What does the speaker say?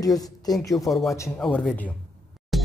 Thank you for watching our video.